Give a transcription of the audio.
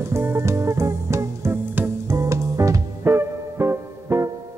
(no speech)